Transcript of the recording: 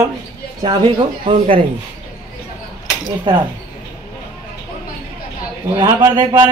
चाबी को ऑन करेंगे इस तरह से। तो यहाँ पर देख पा रहे।